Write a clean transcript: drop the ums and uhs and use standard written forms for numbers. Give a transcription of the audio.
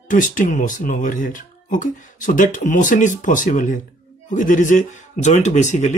Twisting motion over here. Okay, so that motion is possible here. Okay, there is a joint basically.